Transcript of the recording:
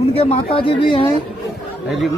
उनके माता जी भी हैं।